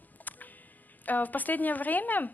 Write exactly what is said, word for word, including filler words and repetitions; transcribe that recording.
В последнее время.